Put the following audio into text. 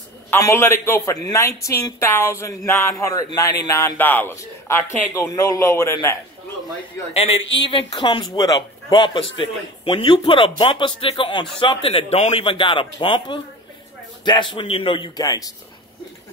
I'm gonna let it go for $19,999. I can't go no lower than that. Look, Mike, and it even comes with a bumper sticker. When you put a bumper sticker on something that don't even got a bumper, that's when you know you gangster.